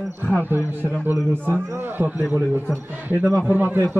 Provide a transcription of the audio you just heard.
Har doim shirin bo'laversin, totli bo'laversin. Endi men hurmatli.